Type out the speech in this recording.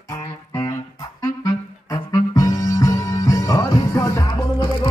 어디 쳐다보는 거.